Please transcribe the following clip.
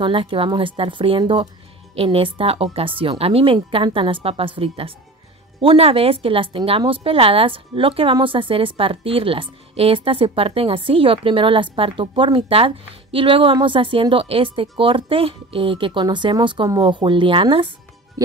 Son las que vamos a estar friendo en esta ocasión. A mí me encantan las papas fritas. Una vez que las tengamos peladas, lo que vamos a hacer es partirlas. Estas se parten así, yo primero las parto por mitad y luego vamos haciendo este corte que conocemos como julianas. Y